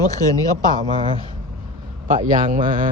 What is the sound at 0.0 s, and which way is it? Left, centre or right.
Speech, centre.